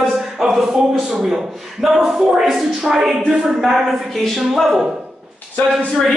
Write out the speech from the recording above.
Of the focuser wheel. Number four is to try a different magnification level. So as you can see right